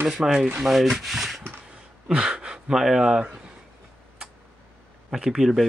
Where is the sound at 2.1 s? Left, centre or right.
Right.